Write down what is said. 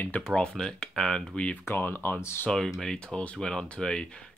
In Dubrovnik, and we've gone on so many tours. We went on to a